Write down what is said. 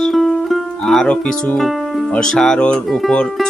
আরও কিছু সার ওর উপর।